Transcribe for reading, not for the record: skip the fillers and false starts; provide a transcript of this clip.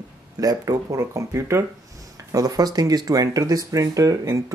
laptop or a computer. Now the first thing is to enter this printer into